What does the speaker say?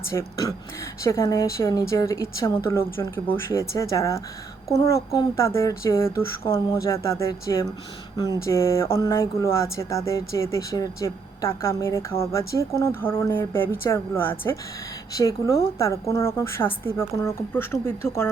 আছে, সেখানে সে নিজের ইচ্ছা মতো লোকজনকে বসিয়েছে, যারা কোনো রকম তাদের যে দুষ্কর্ম, যা তাদের যে যে অন্যায়গুলো আছে, তাদের যে দেশের যে টাকা মেরে খাওয়া বা যে কোনো ধরনের ব্যভিচারগুলো আছে, সেগুলো তার কোনো রকম শাস্তি বা কোনো রকম প্রশ্নবিদ্ধ করার।